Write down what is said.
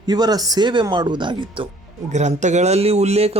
ಇವರ ಸೇವೆ ಮಾಡುವುದಾಗಿತ್ತು. ಗ್ರಂಥಗಳಲ್ಲಿ ಉಲ್ಲೇಖ.